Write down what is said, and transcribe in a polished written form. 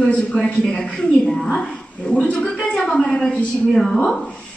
보여줄 거라 기대가 큽니다. 네, 오른쪽 끝까지 한번 바라봐 주시고요.